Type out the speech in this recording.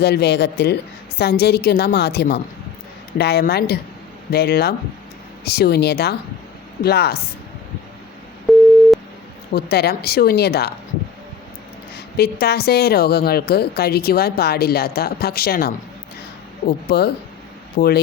വേഗത്തിൽ സഞ്ചരിക്കുന്ന മാധ്യമം? ഡയമണ്ട്, വെള്ളം, ശൂന്യത, ഗ്ലാസ്. ഉത്തരം ശൂന്യത. പിത്താശയ രോഗങ്ങൾക്ക് കഴിക്കുവാൻ പാടില്ലാത്ത ഭക്ഷണം? ഉപ്പ്, പുളി.